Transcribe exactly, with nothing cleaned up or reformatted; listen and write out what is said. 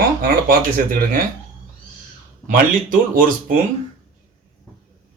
அதனால் பார்த்து சேர்த்துக்கிடுங்க. மல்லித்தூள் ஒரு ஸ்பூன்.